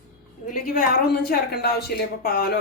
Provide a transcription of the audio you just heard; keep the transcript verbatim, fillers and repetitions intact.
ഇതിലേക്ക് വേറെ ഒന്നും ചേർക്കേണ്ട ആവശ്യമില്ല. ഇപ്പോൾ പാലോ.